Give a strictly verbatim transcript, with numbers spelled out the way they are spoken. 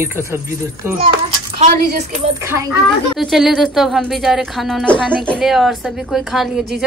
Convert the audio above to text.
का सब्जी दोस्तों। खा लीजिए, उसके बाद खाएंगे दीदी। तो चलिए दोस्तों, अब हम भी जा रहे खाना वाना खाने के लिए और सभी कोई खा लिए। जीजा।